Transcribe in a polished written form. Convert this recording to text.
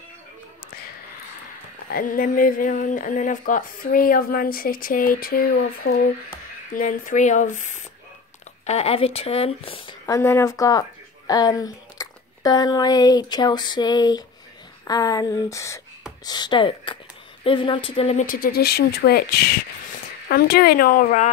And then moving on, and then I've got 3 of Man City, 2 of Hull, and then 3 of Everton. And then I've got Burnley, Chelsea, and Stoke. Moving on to the limited editions, which I'm doing alright.